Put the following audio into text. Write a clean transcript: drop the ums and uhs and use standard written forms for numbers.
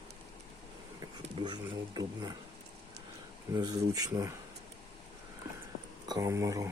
Дуже, дуже неудобно, незручно камеру.